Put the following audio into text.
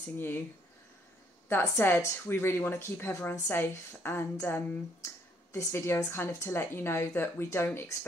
You. That said, we really want to keep everyone safe, and this video is kind of to let you know that we don't expect.